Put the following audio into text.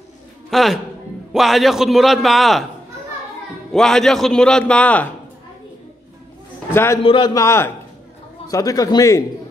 ها، واحد ياخد مراد معاه، واحد ياخد مراد معاه. ساعد مراد معاك. صديقك مين؟